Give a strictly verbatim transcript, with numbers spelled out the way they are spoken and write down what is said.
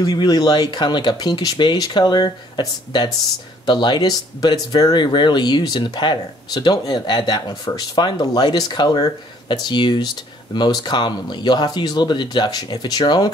Really, really light, kind of like a pinkish beige color. That's, that's the lightest, but it's very rarely used in the pattern. So don't add that one first. Find the lightest color that's used the most commonly. You'll have to use a little bit of deduction. If it's your own